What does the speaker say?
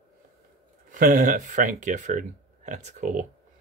Frank Gifford. That's cool.